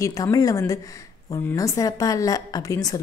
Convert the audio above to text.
தமிழில் வந்து ஒன்றும் சிறப்பாக இல்லை அப்படின்னு சொல்லுவோம்.